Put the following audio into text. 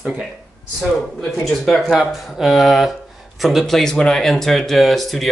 Okay, so let me just back up from the place when I entered the studio.